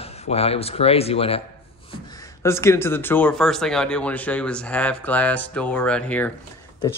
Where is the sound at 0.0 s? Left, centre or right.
Centre.